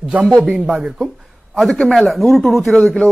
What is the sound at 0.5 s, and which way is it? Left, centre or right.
Speech, centre.